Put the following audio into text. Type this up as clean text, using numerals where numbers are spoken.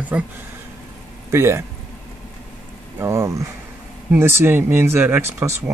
From. But yeah. This means that x plus 1.